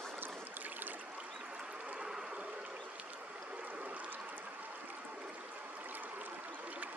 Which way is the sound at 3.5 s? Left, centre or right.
Right.